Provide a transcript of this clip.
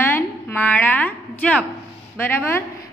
માળા, જપ, બરાબર?